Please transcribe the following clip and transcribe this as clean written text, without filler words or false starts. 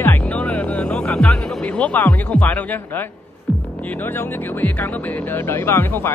Ảnh nó cảm giác như nó bị hút vào nhưng không phải đâu nhá. Đấy. Nhìn nó giống như kiểu bị căng nó bị đẩy vào nhưng không phải.